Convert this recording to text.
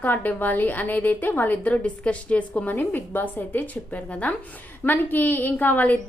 Card ఇవ్వాలి అనేది అయితే వాళ్ళిద్దరూ డిస్కస్ చేసుకోమని బిగ్ బాస్ అయితే చెప్పారు కదా. మనకి ఇంకా వాళ్ళిద్దరు.